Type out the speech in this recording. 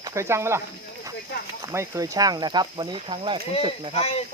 เคยชั่งไหมล่ะ ไม่เคยชั่งนะครับ วันนี้ครั้งแรกขุนศึกนะครับ